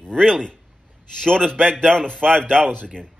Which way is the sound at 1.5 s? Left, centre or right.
Left.